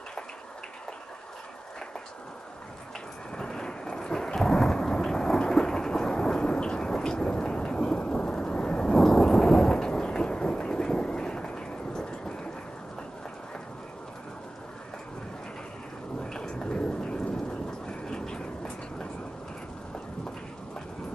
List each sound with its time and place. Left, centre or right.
3.3 s thunder: centre
8.9 s thunder: centre
16.3 s thunder: centre
18.0 s vehicle: centre